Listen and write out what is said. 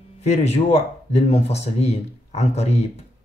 في رجوع للمنفصلين عن قريب.